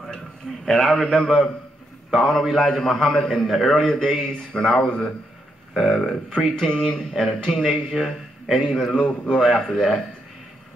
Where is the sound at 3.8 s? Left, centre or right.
Centre.